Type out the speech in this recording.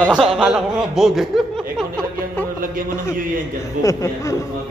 Akala ko nga bog eh. Eh kung lagyan mo ng U yan dyan, bog yan. Bog.